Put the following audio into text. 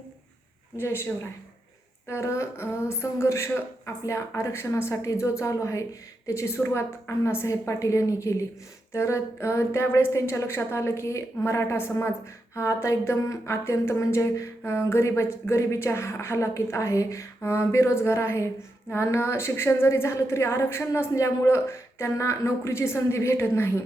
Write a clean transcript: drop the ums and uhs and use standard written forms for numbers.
जय शिवराय. तर संघर्ष आपल्या आरक्षणासाठी जो चालू आहे त्याची सुरुवात अण्णासाहेब पाटील यांनी केली. तर त्यावेळेस त्यांच्या लक्षात आलं की मराठा समाज हा आता एकदम अत्यंत म्हणजे गरिबीच्या हलाखीत आहे, बेरोजगार आहे आणि शिक्षण जरी झालं तरी आरक्षण नसल्यामुळं त्यांना नोकरीची संधी भेटत नाही.